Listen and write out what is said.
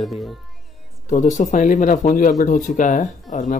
दिया। तो दोस्तों फाइनली मेरा फ़ोन जो अपडेट हो चुका है और मैं।